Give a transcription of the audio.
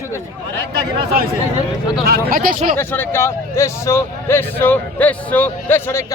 150 টাকা, 150, 150, 150, 150 টাকা।